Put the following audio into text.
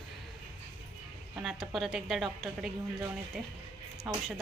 पण आता परत एकदा डॉक्टरकडे घेऊन जाऊन येते औषध.